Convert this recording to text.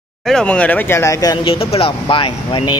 Hello mọi người đã quay trở lại kênh YouTube của Lòng Bài. Và nay.